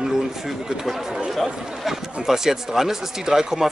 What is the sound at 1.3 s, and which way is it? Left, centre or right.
A man's voice, centre.